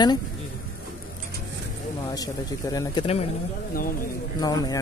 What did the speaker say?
माशाअल्लाह जी करें ना। कितने महीने में? 9 महीने। 9 महीने।